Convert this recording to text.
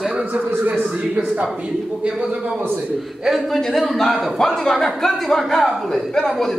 Eu não sei esse versículo, esse capítulo, porque eu vou dizer para você. Eu não estou entendendo nada. Fala devagar, canta devagar, mulher. Pelo amor de